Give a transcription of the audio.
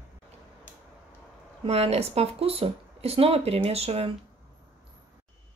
Майонез по вкусу и снова перемешиваем.